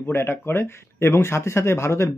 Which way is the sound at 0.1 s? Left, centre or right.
Left.